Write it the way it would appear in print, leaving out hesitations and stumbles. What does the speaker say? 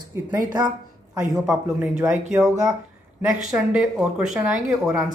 इतना ही था। I hope आप लोग ने एंजॉय किया होगा। नेक्स्ट संडे और क्वेश्चन आएंगे और आंसर।